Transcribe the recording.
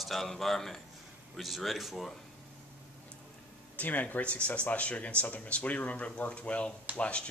Hostile environment. We're just ready for it. The team had great success last year against Southern Miss. What do you remember worked well last year?